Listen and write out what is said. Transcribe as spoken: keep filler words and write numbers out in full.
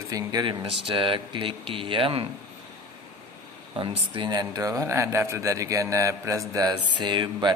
Finger, you must uh, click here home screen and over, and after that you can uh, press the save button.